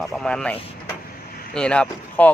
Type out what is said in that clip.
ประมาณไหน นี่นะครับข้อ